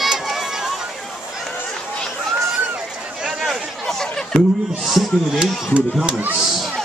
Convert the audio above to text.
It'll be 2nd and 8 for the Comets.